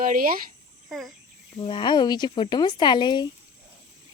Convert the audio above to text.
वाढूया. वा, ओवीचे फोटो मस्त आले.